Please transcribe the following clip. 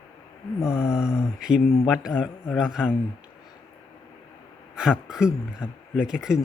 พิมพ์วัดระฆัง หักครึ่งนะครับเหลือแค่ครึ่ง